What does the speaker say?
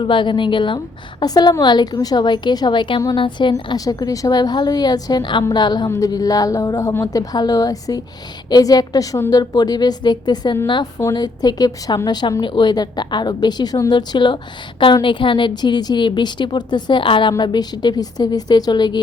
বাগানে গেলাম। আসসালামু আলাইকুম সবাইকে, সবাই কেমন আছেন? আশা করি সবাই ভালোই আছেন। আমরা আলহামদুলিল্লাহ আল্লাহর রহমতে ভালো আছি। এই যে একটা সুন্দর পরিবেশ দেখতেছেন না, ফোনের থেকে সামনাসামনি ওয়েদারটা আরও বেশি সুন্দর ছিল, কারণ এখানে ঝিরিঝিরি বৃষ্টি পড়তেছে আর আমরা বৃষ্টিতে ভিজতে ভিজতে চলে গিয়ে।